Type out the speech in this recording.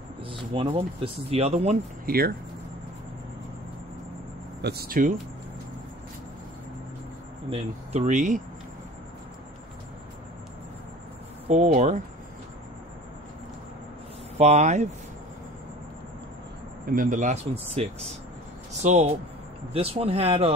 This is one of them. This is the other one here. That's two. And then 3, 4, 5, and then the last one, 6. So this one had